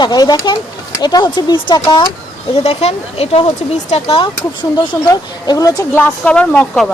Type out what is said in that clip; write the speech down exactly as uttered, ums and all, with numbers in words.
টাকা। এই দেখেন, এটা হচ্ছে বিশ টাকা। এই যে দেখেন, এটা হচ্ছে বিশ টাকা। খুব সুন্দর সুন্দর। এগুলো হচ্ছে glass cover, mug cover.